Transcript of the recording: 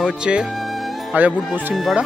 হচ্ছে হাজাপুর পশ্চিমপাড়া।